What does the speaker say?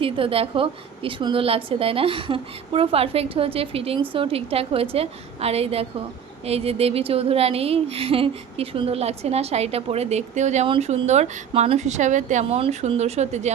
তো দেখো কি সুন্দর লাগছে, তাই না? পুরো পারফেক্ট হয়েছে, ফিটিংসও ঠিকঠাক হয়েছে। আর এই দেখো, এই যে দেবী চৌধুরানী, কি সুন্দর লাগছে না শাড়িটা পরে? দেখতেও যেমন সুন্দর, মানুষ হিসাবে তেমন সুন্দর সত্যি।